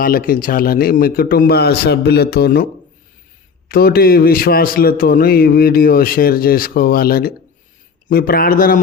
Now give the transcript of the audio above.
ఆలకించాలని, మీ కుటుంబ సభ్యులతోనూ తోటి విశ్వాసులతోనూ ఈ వీడియో షేర్ చేసుకోవాలని, మీ ప్రార్థన.